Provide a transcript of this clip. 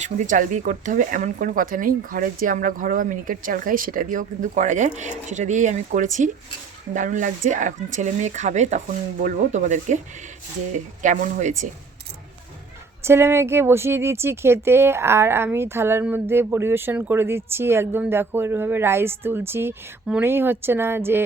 বাসমতি চাল দিয়ে করতে হবে এমন কোনো কথা নেই। ঘরের যে আমরা ঘরোয়া মিনিকেট চাল খাই সেটা দিয়েও কিন্তু করা যায়, সেটা দিয়েই আমি করেছি, দারুণ লাগছে। আর এখন ছেলে মেয়ে খাবে তখন বলবো তোমাদেরকে যে কেমন হয়েছে। ছেলে মেয়েকে বসিয়ে দিয়েছি খেতে, আর আমি থালার মধ্যে পরিবেশন করে দিচ্ছি। একদম দেখো এরভাবে রাইস তুলছি, মনেই হচ্ছে না যে।